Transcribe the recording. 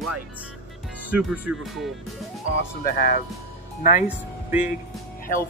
Lights. Super, super cool. Awesome to have. Nice, big, healthy.